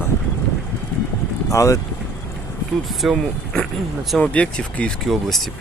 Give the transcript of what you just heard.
Але тут на цьому об'єкті в Київській області.